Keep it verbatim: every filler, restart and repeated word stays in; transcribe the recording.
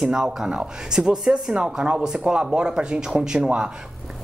Assinar o canal. Se você assinar o canal, você colabora pra gente continuar.